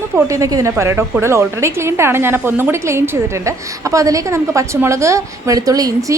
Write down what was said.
പോട്ടി എന്നൊക്കെ ഇതിനെ പറയും കേട്ടോ. കുടൽ ഓൾറെഡി ക്ലീൻഡ് ആണ്, ഞാനപ്പോൾ ഒന്നും കൂടി ക്ലീൻ ചെയ്തിട്ടുണ്ട്. അപ്പോൾ അതിലേക്ക് നമുക്ക് പച്ചമുളക്, വെളുത്തുള്ളി, ഇഞ്ചി,